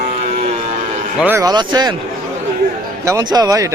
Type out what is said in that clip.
বড় ভাই ভালো আছেন? কেমন চা ভাই এটা?